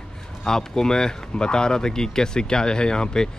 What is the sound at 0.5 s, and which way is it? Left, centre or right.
Speech, centre.